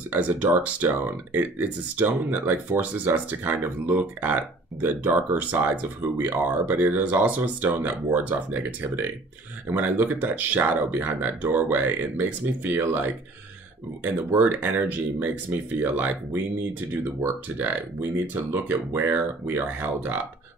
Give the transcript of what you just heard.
As a dark stone, it's a stone that like forces us to kind of look at the darker sides of who we are, but it is also a stone that wards off negativity. And when I look at that shadow behind that doorway, it makes me feel like, and the word energy makes me feel like we need to do the work today. We need to look at where we are held up.